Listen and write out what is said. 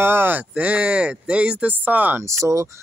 There is the sun. So